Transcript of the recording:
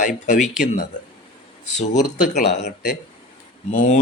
ഭവിക്കുന്നത്. സുഹൃത്തുക്കളാകട്ടെ.